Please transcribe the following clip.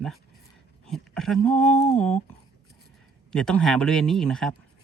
นะ เห็ดระโงก เดี๋ยวต้องหาบริเวณนี้อีกนะครับ